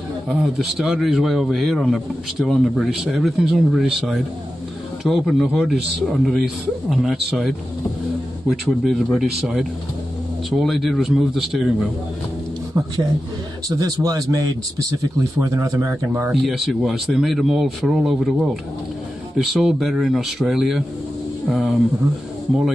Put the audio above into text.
The starter is way over here, still on the British side. Everything's on the British side. To open the hood is underneath on that side, which would be the British side. So all they did was move the steering wheel. Okay. So this was made specifically for the North American market? Yes, it was. They made them all for all over the world. They sold better in Australia, more like